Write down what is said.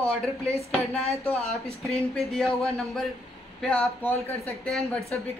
Order place करना है तो आप स्क्रीन पे दिया हुआ नंबर पे आप कॉल कर सकते हैं एंड व्हाट्सएप भी।